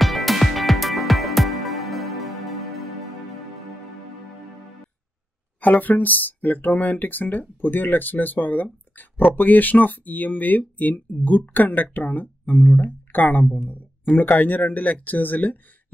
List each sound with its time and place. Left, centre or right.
0.0 s music: centre
5.6 s speech: left